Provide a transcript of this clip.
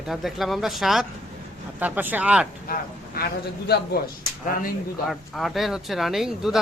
এটা দেখলাম আমরা 7, আর তার পাশে 8। 8 হচ্ছে দুধাত বয়স, রানিং দুধাত। 8-এর হচ্ছে রানিং।